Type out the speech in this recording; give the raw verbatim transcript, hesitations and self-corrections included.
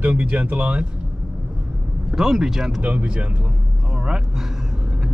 Don't be gentle on it. Don't be gentle. Don't be gentle. All right.